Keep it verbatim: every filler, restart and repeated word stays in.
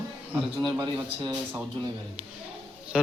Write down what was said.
আরেকজনের বাড়ি হচ্ছে সাউথ জোলাইবাড়ি।